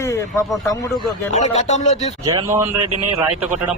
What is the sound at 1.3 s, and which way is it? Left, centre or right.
Speech, left.